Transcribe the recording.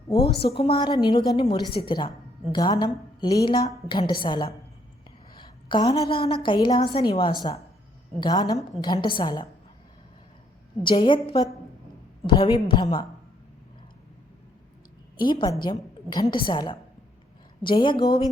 ఓ సుకుమార నినుగని మురిసితిరా గానం లీలా ఘంటసాల. కానరాన కైలాస నివాస గానం ఘంటసాల. జయత్వత్ భ్రవిభ్రమ ఈ పద్యం ఘంటసాల. జయ గోవింద.